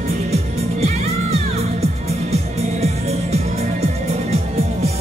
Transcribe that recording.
来啦！